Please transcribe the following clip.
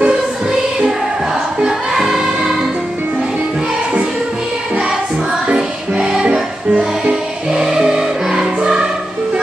Who's the leader of the band? Can you care to hear that Swanee River played in ragtime?